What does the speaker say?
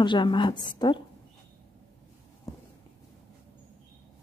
نرجع مع هاد السطر.